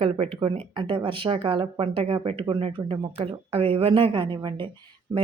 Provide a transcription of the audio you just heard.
పెట్టుకొని, అంటే వర్షాకాల పంటగా పెట్టుకున్నటువంటి మొక్కలు అవి ఏవైనా కానివ్వండి.